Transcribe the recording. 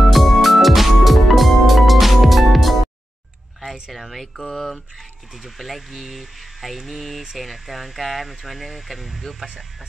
Hai, Assalamualaikum. Kita jumpa lagi. Hari ini saya nak terangkan macam mana kami berdua.